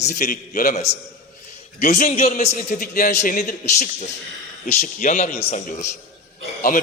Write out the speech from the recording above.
Zifiri göremez. Gözün görmesini tetikleyen şey nedir? Işıktır. Işık yanar, insan görür. Ama